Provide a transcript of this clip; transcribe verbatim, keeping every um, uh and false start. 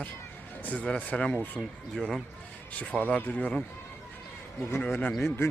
Sizlere selam olsun diyorum. Şifalar diliyorum. Bugün öğlenleyin. Dün